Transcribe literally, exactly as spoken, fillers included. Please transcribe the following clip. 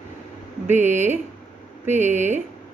बे, पे।